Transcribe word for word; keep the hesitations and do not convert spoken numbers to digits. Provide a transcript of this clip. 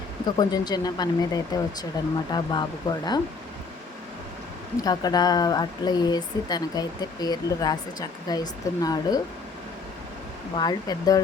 ఇంకా కొంచెం చిన్న పని మీద అయితే వచ్చాడనమాట ఆ బాబు కూడా. ఇంకా అక్కడ అట్లా వేసి తనకైతే పేర్లు రాసి చక్కగా ఇస్తున్నాడు. వాళ్ళు పెద్దోళ్ళు.